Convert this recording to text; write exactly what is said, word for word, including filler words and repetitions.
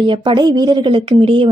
படை வீரர்களுக்கும் இடையே.